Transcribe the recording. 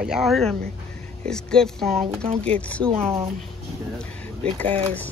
Y'all hear me? It's good for them. We're gonna get two because.